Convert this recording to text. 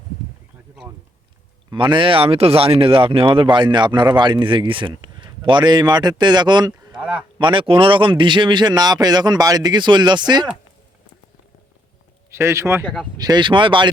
মানে আমি তো জানি না যে আপনি আমাদের বাড়ি না, আপনারা বাড়ির নিচে গেছেন। পরে এই মাঠেতে যখন মানে কোনো রকম দিশে মিশে না পেয়ে যখন বাড়ির দিকে চলে যাচ্ছি, সেই সময় বাড়ি।